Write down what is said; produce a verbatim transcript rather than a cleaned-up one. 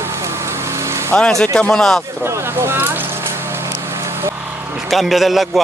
Ora ne cerchiamo un altro. Il cambio della guardia.